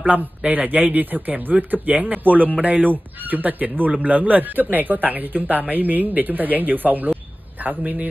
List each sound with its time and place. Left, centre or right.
0.0 s speech: right